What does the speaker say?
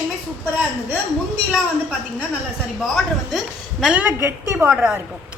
சூப்பராக இருந்தது. முந்திலாம் வந்து பார்த்தீங்கன்னா நல்ல, சாரி, பார்டர் வந்து நல்ல கெட்டி பார்டராக இருக்கும்.